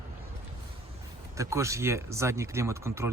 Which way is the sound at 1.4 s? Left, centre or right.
Centre.